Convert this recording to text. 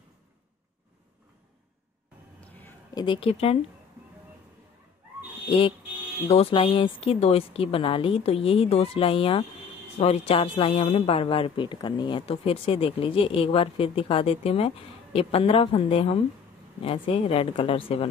ये देखिए फ्रेंड, एक दो सिलाइयाँ इसकी, दो इसकी बना ली। तो यही दो सिलाइयाँ, सॉरी चार सिलाइयाँ हमने बार बार रिपीट करनी है। तो फिर से देख लीजिए, एक बार फिर दिखा देती हूँ मैं। ये 15 फंदे हम ऐसे रेड कलर से बना।